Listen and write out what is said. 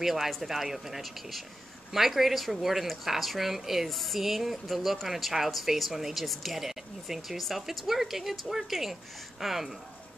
Realize the value of an education. My greatest reward in the classroom is seeing the look on a child's face when they just get it. You think to yourself, it's working, it's working.